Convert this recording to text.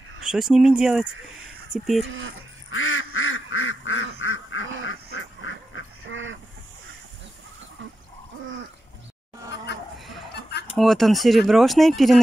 Что с ними делать теперь? Вот он, сереброшный,